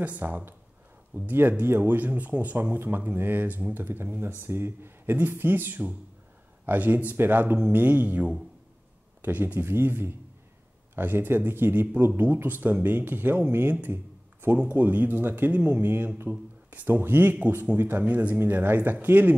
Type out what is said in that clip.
Estressado. O dia a dia hoje nos consome muito magnésio, muita vitamina C. É difícil a gente esperar do meio que a gente vive, a gente adquirir produtos também que realmente foram colhidos naquele momento, que estão ricos com vitaminas e minerais daquele